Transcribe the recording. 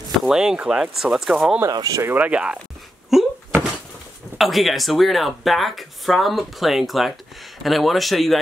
Play and Collect, so let's go home and I'll show you what I got. Okay guys, so we are now back from Play and Collect, and I want to show you guys